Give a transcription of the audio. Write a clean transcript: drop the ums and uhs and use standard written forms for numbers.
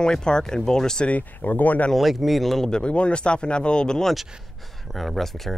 Park in Boulder City, and we're going down to Lake Mead in a little bit. We wanted to stop and have a little bit of lunch. We're out of breath from carrying.